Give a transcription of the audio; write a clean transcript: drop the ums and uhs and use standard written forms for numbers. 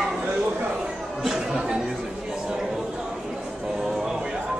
We should have the music. Oh.